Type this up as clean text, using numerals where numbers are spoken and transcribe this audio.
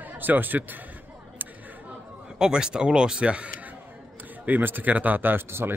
Se olisi sitten ovesta ulos ja viimeistä kertaa täystä.